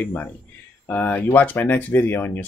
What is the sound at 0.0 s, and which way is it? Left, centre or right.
Speech, left.